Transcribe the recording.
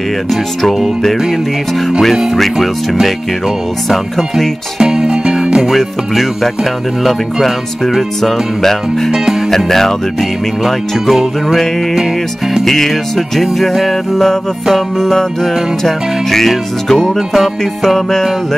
And two strawberry leaves, with three quills to make it all sound complete. With a blue background and loving crown, spirits unbound. And now they're beaming like two golden rays. Here's a gingerhead lover from London town. She is his golden poppy from L.A.